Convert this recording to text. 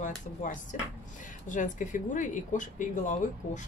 Бастет, женской фигурой и головы кошки.